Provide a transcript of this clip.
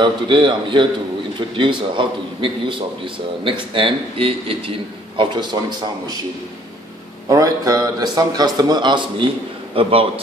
Today I'm here to introduce how to make use of this NexAmp A18 ultrasonic sound machine. Alright, there's some customer asked me about